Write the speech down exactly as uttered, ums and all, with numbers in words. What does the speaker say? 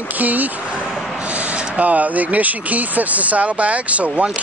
Key, uh, the ignition key fits the saddlebag, so one key.